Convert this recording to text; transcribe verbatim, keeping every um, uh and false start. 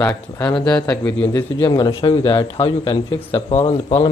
Back to another tech video. In this video I'm gonna show you that how you can fix the problem. The problem.